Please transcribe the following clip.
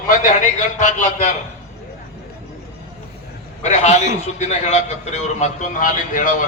ಮಂದಿ ಹಣಿ ಗಂಟು ಹಾಕ್ಲತ್ತಾರ. ಬರೀ ಹಾಲಿನ ಸುದ್ದಿನ ಹೇಳಕತ್ರಿ ಇವ್ರು, ಮತ್ತೊಂದು ಹಾಲಿಂದ ಹೇಳವ.